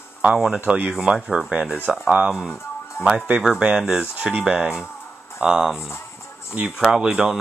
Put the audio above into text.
I want to tell you who my favorite band is. My favorite band is Chiddy Bang. You probably don't